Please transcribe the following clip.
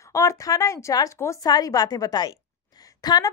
और थाना इंचार्ज को सारी बातें बताई। थाना।